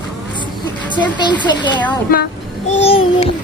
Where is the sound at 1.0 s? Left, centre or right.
Centre.